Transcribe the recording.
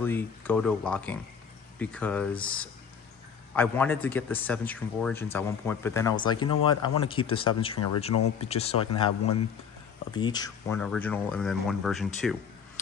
Gotoh locking, because I wanted to get the 7-string Origins at one point, but then I was like, you know what? I want to keep the 7-string original just so I can have one of each, one original and then one version 2.